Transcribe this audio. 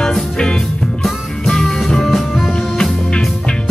Street.